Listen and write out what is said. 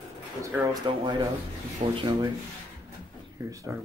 Those arrows don't light up, unfortunately. Here's Star.